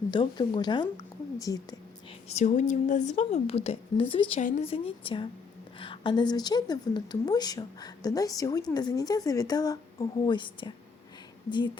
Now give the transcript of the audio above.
Доброго ранку, діти! Сьогодні в нас з вами буде незвичайне заняття. А незвичайне воно тому, що до нас сьогодні на заняття завітала гостя. Діти,